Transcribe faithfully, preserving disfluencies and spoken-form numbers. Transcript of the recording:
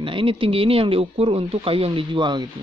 Nah, ini tinggi ini yang diukur untuk kayu yang dijual gitu.